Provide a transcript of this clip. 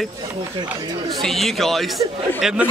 See you guys in the